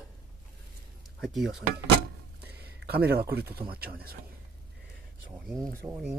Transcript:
入っていいよ、ソニー。カメラが来ると止まっちゃうね、ソニー。ソニン、ソニン。